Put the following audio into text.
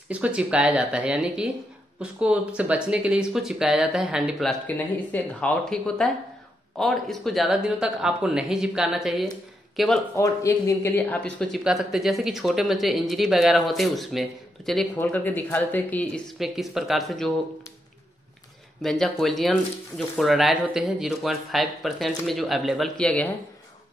इसको चिपकाया जाता है, यानी कि उसको से बचने के लिए इसको चिपकाया जाता है हैंडीप्लास्ट के। नहीं, इससे घाव ठीक होता है और इसको ज़्यादा दिनों तक आपको नहीं चिपकाना चाहिए, केवल और एक दिन के लिए आप इसको चिपका सकते हैं, जैसे कि छोटे बच्चे इंजरी वगैरह होते हैं उसमें। तो चलिए खोल करके दिखा देते हैं कि इसमें किस प्रकार से जो बेंजाक्वोनियम जो क्लोराइड होते हैं 0.5% में जो अवेलेबल किया गया है।